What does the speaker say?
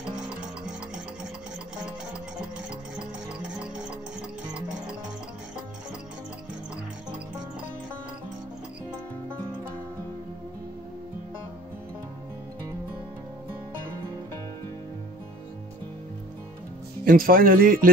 And finally,